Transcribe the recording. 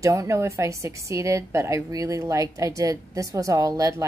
Don't know if I succeeded, but I really liked, this was all leadlight.